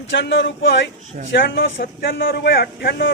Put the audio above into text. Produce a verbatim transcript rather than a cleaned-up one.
पंच्याण्णव रुपये, शहाण्णव, सत्त्याण्णव रुपये, अठ्ठ्याण्णव.